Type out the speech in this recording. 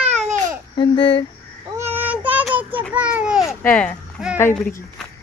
എന്ത്? കൈ പിടിക്ക്.